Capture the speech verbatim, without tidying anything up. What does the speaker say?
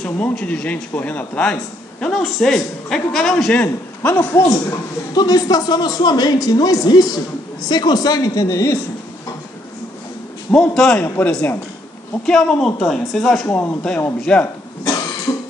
Um monte de gente correndo atrás? Eu não sei. É que o cara é um gênio. Mas no fundo, tudo isso está só na sua mente, não existe. Você consegue entender isso? Montanha, por exemplo. O que é uma montanha? Vocês acham que uma montanha é um objeto?